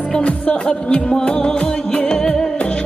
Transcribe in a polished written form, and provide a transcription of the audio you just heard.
Конца обнимаешь.